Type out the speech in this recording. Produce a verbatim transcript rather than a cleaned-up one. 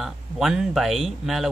One by மேலே.